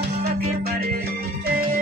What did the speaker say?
(no speech)